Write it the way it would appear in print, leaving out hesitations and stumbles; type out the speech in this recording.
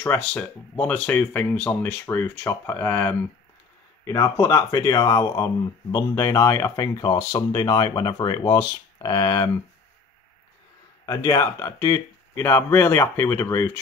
Address one or two things on this Rooftop. You know, I put that video out on Monday night, I think, or Sunday night, whenever it was. And yeah, I do, you know, I'm really happy with the roof.